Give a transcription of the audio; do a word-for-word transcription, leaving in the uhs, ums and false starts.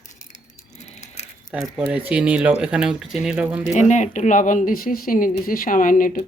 তারপরে চিনি, লব, এখানেও একটু চিনি লবণ দিবা। এনে একটু লবণ দিছি, চিনি দিছি, সামান্য একটু।